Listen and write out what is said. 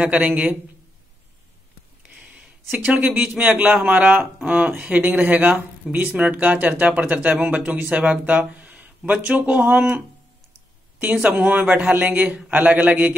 करेंगे। शिक्षण के बीच में अगला हमारा हेडिंग रहेगा 20 मिनट का चर्चा परिचर्चा एवं बच्चों की सहभागिता। बच्चों को हम 3 समूहों में बैठा लेंगे, अलग अलग एक।